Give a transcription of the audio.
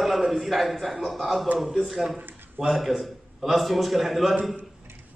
لما بيزيد عايز مساحة مقطع أكبر وبتسخن وهكذا. خلاص، في مشكلة لحد دلوقتي؟